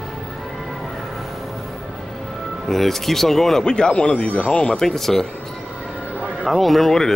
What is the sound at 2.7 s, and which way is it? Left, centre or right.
Speech, centre.